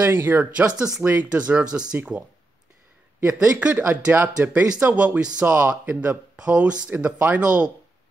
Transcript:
Saying here, Justice League deserves a sequel. If they could adapt it based on what we saw in the final